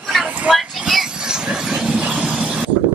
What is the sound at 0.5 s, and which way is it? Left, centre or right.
Vehicle, centre.